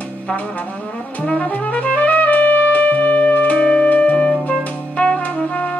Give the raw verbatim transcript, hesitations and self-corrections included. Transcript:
(no speech)